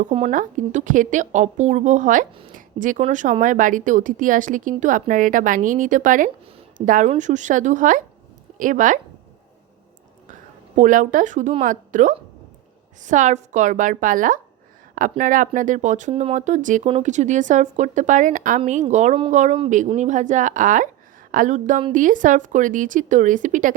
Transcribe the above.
এরকমও না, কিন্তু খেতে অপূর্ব হয়। যে কোনো সময় বাড়িতে অতিথি আসলে কিন্তু আপনারা এটা বানিয়ে নিতে পারেন, দারুণ সুস্বাদু হয়। এবার পোলাওটা শুধুমাত্র সার্ভ করবার পালা। আপনারা আপনাদের পছন্দ মতো যে কোনো কিছু দিয়ে সার্ভ করতে পারেন। আমি গরম গরম বেগুনি ভাজা আর আলুর দম দিয়ে সার্ভ করে দিয়েছি। তো রেসিপিটা